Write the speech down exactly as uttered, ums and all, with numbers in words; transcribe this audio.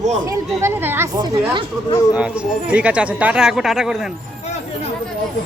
Selfie বলে দেয়, আসছে। আচ্ছা, ঠিক আছে, আচ্ছা, টাটা, একবার টাটা করে দেন।